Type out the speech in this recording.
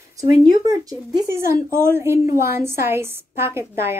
So when you purchase, this is an all-in-one size pocket diary.